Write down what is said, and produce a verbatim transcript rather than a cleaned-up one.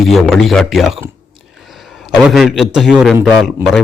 வழிகாட்டியாகும். அவர்கள் எத்தகையோர் என்றால் மறை.